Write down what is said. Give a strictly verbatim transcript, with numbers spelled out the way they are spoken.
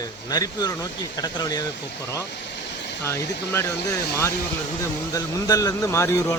நரிப்பூரை நோக்கி கடற்கரை வழியாகவே போக போகிறோம். இதுக்கு முன்னாடி வந்து மாரியூர்லேருந்து முந்தல், முந்தல்லேருந்து மாரியூர்.